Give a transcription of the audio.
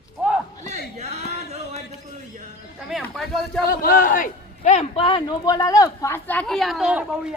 તમે એમ્પાયર છો તો ભાઈ, એમ્પાયર નો બોલ આલો, ફાસ્ટ રાખી આ તો. બહુ.